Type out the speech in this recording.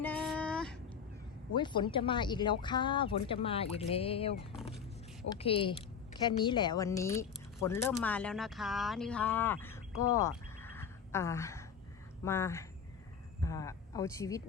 นะ อุ้ยฝนจะมาอีกแล้วค่ะ ฝนจะมาอีกแล้ว โอเค แค่นี้แหละวันนี้ ฝนเริ่มมาแล้วนะคะ นี่ค่ะ ก็ มา เอาชีวิต